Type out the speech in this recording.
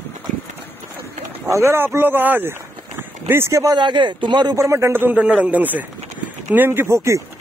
अगर आप लोग आज 20 के बाद आ गए, तुम्हारे ऊपर मैं डंडा दूं, डंडा ढंग से नीम की फोकी।